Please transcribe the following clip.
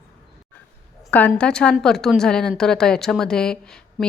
कांदा छान परतून झाल्यानंतर आता याच्यामध्ये मी